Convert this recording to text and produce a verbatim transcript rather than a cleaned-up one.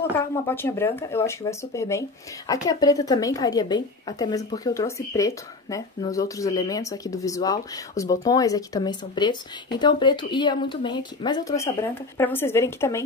Colocar uma botinha branca, eu acho que vai super bem. Aqui a preta também cairia bem, até mesmo porque eu trouxe preto, né, nos outros elementos aqui do visual. Os botões aqui também são pretos, então o preto ia muito bem aqui. Mas eu trouxe a branca pra vocês verem que também